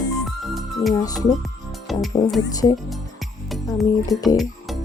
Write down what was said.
নিয়ে আসলো। তারপর হচ্ছে আমি এদিকে।